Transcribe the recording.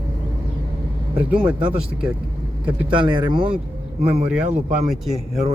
Придумати треба ж таке: капітальний ремонт меморіалу пам'яті героїв.